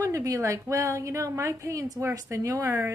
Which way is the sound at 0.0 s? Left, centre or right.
Right.